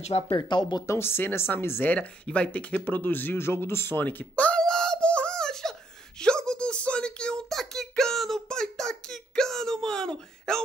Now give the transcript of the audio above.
Gente vai apertar o botão C nessa miséria e vai ter que reproduzir o jogo do Sonic. Vai lá, borracha! Jogo do Sonic 1 tá quicando, pai, tá quicando, mano. É o